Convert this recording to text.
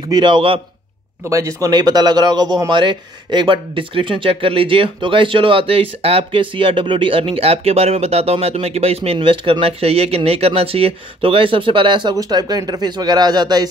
भी रहा होगा। तो भाई जिसको नहीं पता लग रहा होगा वो हमारे एक बार डिस्क्रिप्शन चेक कर लीजिए। तो गाइस चलो आते हैं इस ऐप के CRWD earning app के बारे में बताता हूँ मैं तुम्हें कि भाई इसमें इन्वेस्ट करना चाहिए कि नहीं करना चाहिए। तो गाइस सबसे पहले ऐसा कुछ टाइप का इंटरफेस वगैरह आ जाता है।